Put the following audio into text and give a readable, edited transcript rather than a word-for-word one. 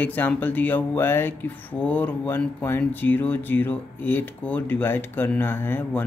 Example दिया हुआ है कि 41.008 को डिवाइड करना है।